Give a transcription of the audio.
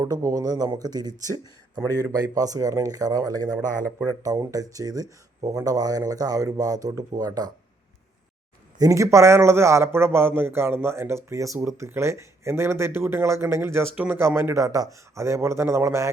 പോകുന്നത് നമുക്ക് തിരിച്ച് നമ്മുടെ ഈ ഒരു ബൈപ്പാസ് കയറണമെങ്കിൽ കയറാം, അല്ലെങ്കിൽ നമ്മുടെ ആലപ്പുഴ ടൗൺ ടച്ച് ചെയ്ത് പോകേണ്ട വാഹനങ്ങളൊക്കെ ആ ഒരു ഭാഗത്തോട്ട് പോകാട്ടോ. എനിക്ക് പറയാനുള്ളത് ആലപ്പുഴ ഭാഗത്ത് നിന്നൊക്കെ കാണുന്ന എന്റെ പ്രിയ സുഹൃത്തുക്കളെ, എന്തെങ്കിലും തെറ്റുകുറ്റങ്ങളൊക്കെ ഉണ്ടെങ്കിൽ ജസ്റ്റ് ഒന്ന് കമൻറ്റ് ഇടാട്ടോ. അതേപോലെ തന്നെ നമ്മൾ.